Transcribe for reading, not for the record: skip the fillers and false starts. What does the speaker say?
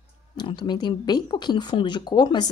Também tem bem pouquinho fundo de cor, mas